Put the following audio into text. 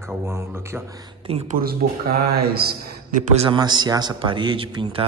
O ângulo aqui, ó. Tem que pôr os bocais, depois amaciar essa parede, pintar.